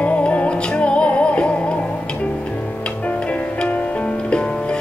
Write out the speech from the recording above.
Mucho.